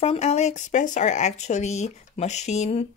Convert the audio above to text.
From AliExpress are actually machine